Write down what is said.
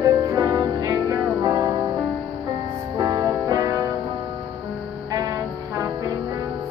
The drum in your own school band and happiness.